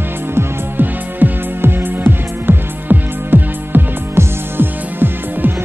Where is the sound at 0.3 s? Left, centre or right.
Right.